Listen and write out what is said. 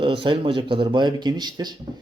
Sayılmayacak kadar bayağı bir geniştir.